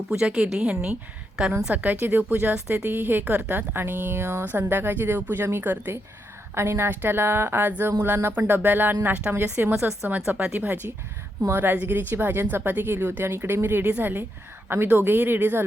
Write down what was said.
पूजा केली ह्यांनी, कारण सकाळची देवपूजा असते ती हे करतात आणि संध्याकाळची देवपूजा मी करते. आणि नाश्त्याला आज मुलांना पण डब्याला आणि नाश्ता म्हणजे सेमच असतं, मग चपाती भाजी, मग राजगिरीची भाजी आणि चपाती केली होती. आणि इकडे मी रेडी झाले, आम्ही दोघेही रेडी झालो.